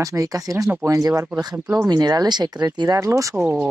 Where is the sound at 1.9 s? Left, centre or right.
Right.